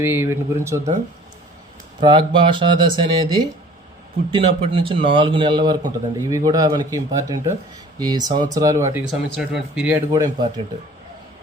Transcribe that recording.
వీటిని గురించి చూద్దాం. ప్రాగ్భాషా దశ అనేది పుట్టినప్పటి నుంచి 4 నెలల వరకు ఉంటుందండి. ఇవి కూడా మనకి ఇంపార్టెంట్. ఈ సంవత్సరాలు వాటికి సంబంధించినటువంటి పీరియడ్ కూడా ఇంపార్టెంట్.